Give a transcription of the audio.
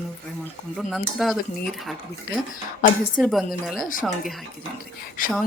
Fry ಮಾಡಿಕೊಂಡು ನಂತರ ಅದಕ್ಕೆ ನೀರು ಹಾಕಿಬಿಟ್ಟು ಅದು ಹೆಸರು ಬಂದ ಮೇಲೆ ಶಾವಿಗೆ ಹಾಕಿದ್ದೀನಿ ರೀ. ಶಾವಿಗೆ.